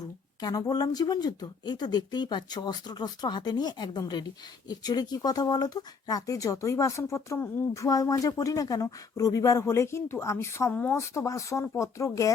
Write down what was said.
কেন বললাম জীবনযুদ্ধ? এই তো দেখতেই পাচ্ছ, অস্ত্র টস্ত্র হাতে নিয়ে একদম রেডি। অ্যাকচুয়ালি কী কথা বলো তো, রাতে যতই বাসনপত্র ধোয়া মাজা করি না কেন, রবিবার হলে কিন্তু আমি সমস্ত বাসনপত্র গ্যাস।